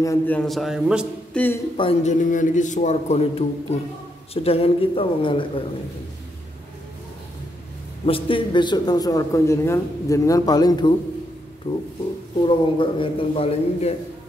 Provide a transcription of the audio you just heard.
Tiyang sae mesti panjenengan iki swargane dukur. Sedangkan kita wong elek kaya ngeten. Mesti besok teng swarga jenengan paling dukur. Kula wong kaya ngeten paling ndek.